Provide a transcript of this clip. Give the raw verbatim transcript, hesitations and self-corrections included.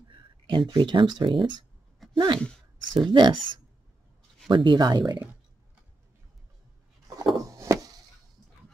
And three times three is nine. So this would be evaluating.